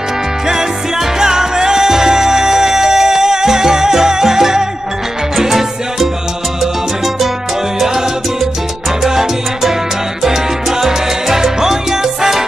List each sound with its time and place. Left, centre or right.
0.5 s music: centre
7.8 s salsa music: centre